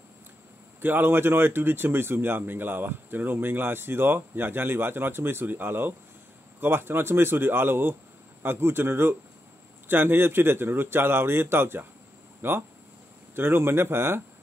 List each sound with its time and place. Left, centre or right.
0.7 s speech: right